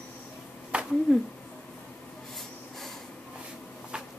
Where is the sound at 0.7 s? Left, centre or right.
Centre.